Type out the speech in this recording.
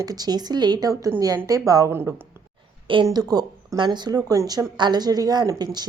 చేసి లేట్ అవుతుంది అంటే బాగుండు. ఎందుకో మనసులో కొంచెం అలజడిగా అనిపించింది.